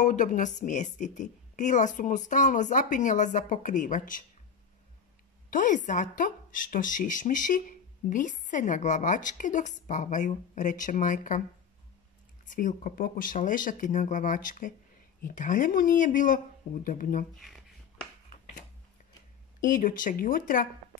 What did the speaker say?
Udobno smjestiti. Krila su mu stalno zapinjala za pokrivač. To je zato što šišmiši vise na glavačke dok spavaju, reče majka. Cvilko pokuša ležati na glavačke i dalje mu nije bilo udobno. Idućeg jutra.